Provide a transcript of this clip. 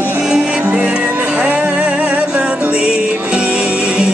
In heavenly peace.